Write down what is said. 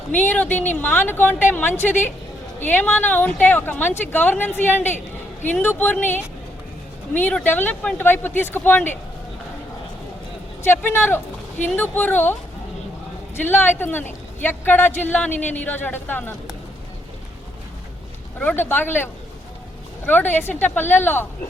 మీరు దీన్ని మానుకుంటే మంచిది. ఏమైనా ఉంటే ఒక మంచి గవర్నెన్స్ ఇవ్వండి. హిందూపూర్ని మీరు డెవలప్మెంట్ వైపు తీసుకుపోండి. చెప్పినారు హిందూపూరు జిల్లా అవుతుందని. ఎక్కడ జిల్లా అని నేను ఈరోజు అడుగుతా ఉన్నాను. రోడ్డు బాగలేవు. రోడ్డు వేసింటే పల్లెల్లో.